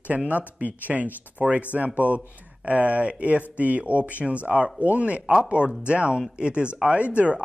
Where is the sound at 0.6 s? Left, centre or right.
Right.